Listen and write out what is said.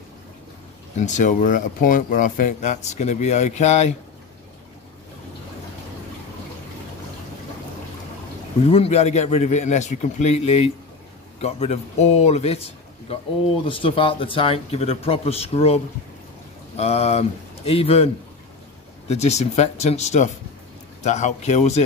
until we're at a point where I think that's going to be okay. We wouldn't be able to get rid of it unless we completely got rid of all of it. We got all the stuff out the tank, give it a proper scrub. Even the disinfectant stuff that help kills it.